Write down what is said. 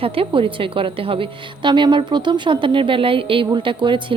সাথে পরিচয় করাতে হবে। তো আমি আমার প্রথম সন্তানের বেলায় এই ভুলটা করেছিলাম।